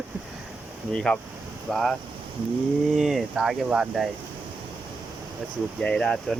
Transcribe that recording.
นี่ครับปลานี่ตาแกวานใด ปลาสูบใหญ่ดาตัว